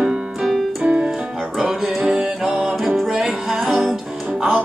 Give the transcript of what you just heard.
I rode in on a greyhound. I'll